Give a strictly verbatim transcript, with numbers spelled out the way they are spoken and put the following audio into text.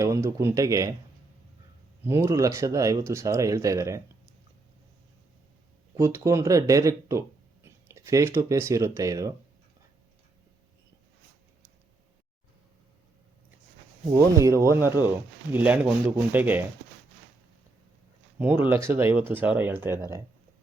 ಒಂದು ಕುಂಟೆಗೆ ಮೂರು ಲಕ್ಷದ ಐವತ್ತು ಸಾವಿರ ಹೇಳ್ತಾ ಇದ್ದಾರೆ. ಕೂತ್ಕೊಂಡ್ರೆ direct face to face ಇರುತ್ತೆ ಇದು. ಓನ್ ಇರೋ ಓನರು ಈ ಲ್ಯಾಂಡ್ಗೆ ಒಂದು ಗುಂಟೆಗೆ ಮೂರು ಲಕ್ಷದ ಐವತ್ತು ಸಾವಿರ ಹೇಳ್ತಾ ಇದ್ದಾರೆ.